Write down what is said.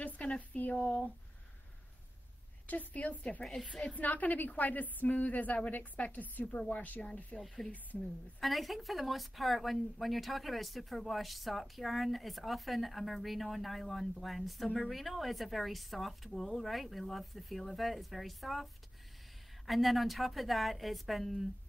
Just gonna feel, just feels different. It's not gonna be quite as smooth as I would expect a superwash yarn to feel pretty smooth. And I think for the most part, when you're talking about superwash sock yarn, it's often a merino nylon blend. So merino is a very soft wool, right? We love the feel of it. It's very soft. And then on top of that, it's been